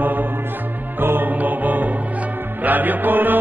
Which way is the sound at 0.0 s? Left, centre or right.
Right.